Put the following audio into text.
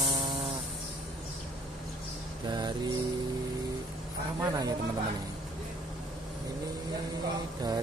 Dari arah mana ya teman-teman ini? Ini dari